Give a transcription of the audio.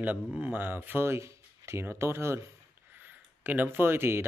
Nấm mà phơi thì nó tốt hơn. Cái nấm phơi thì.